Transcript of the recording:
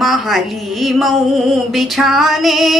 महाली मऊ बिछाने.